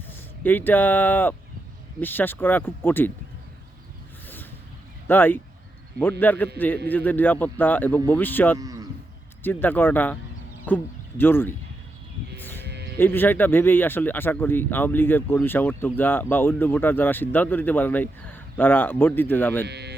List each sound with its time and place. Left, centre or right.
0.4 s speech: centre
5.0 s speech: centre
8.5 s livestock: centre
9.4 s speech: centre
12.4 s sheep: centre
12.6 s sheep: right
13.0 s speech: centre
19.6 s speech: right